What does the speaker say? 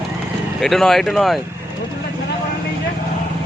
এটা নয়, এটা নয়।